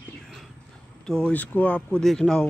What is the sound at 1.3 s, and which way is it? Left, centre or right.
Speech, left.